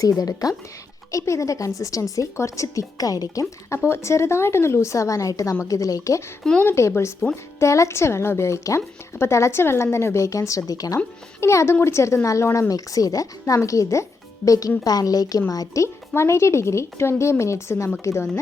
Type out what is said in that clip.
ചെയ്തെടുക്കാം. ഇപ്പോൾ ഇതിന്റെ കൺസിസ്റ്റൻസി കുറച്ച് തിക്കായിരിക്കും. അപ്പോൾ ചെറുതായിട്ടൊന്ന് ലൂസാവാനായിട്ട് നമുക്കിതിലേക്ക് 3 ടേബിൾ സ്പൂൺ തിളച്ച വെള്ളം ഉപയോഗിക്കാം. അപ്പോൾ തിളച്ച വെള്ളം തന്നെ ഉപയോഗിക്കാൻ ശ്രദ്ധിക്കണം. ഇനി അതും കൂടി ചേർത്ത് നല്ലോണം മിക്സ് ചെയ്ത് നമുക്കിത് ബേക്കിംഗ് പാനിലേക്ക് മാറ്റി 180 ഡിഗ്രി 20 മിനിറ്റ്സ് നമുക്കിതൊന്ന്